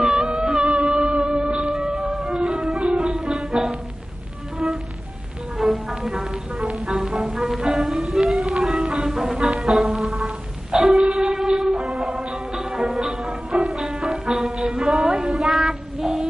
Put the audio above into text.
每日。